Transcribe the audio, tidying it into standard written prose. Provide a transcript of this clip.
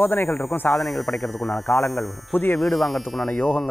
சோதனைகள் இருக்கும், சாதனைகள் படைக்கிறதுக்குண்டான காலங்கள் வரும். புதிய வீடு வாங்குறதுக்குண்டான யோகங்கள்.